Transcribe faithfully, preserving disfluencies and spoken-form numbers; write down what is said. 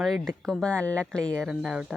നമ്മൾ എടുക്കുമ്പോൾ നല്ല ക്ലിയർ ഉണ്ടാവും കേട്ടോ.